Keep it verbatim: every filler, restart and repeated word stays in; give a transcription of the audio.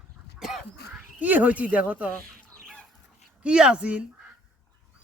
কি হয়েছে দেখো তো, কি আছিল?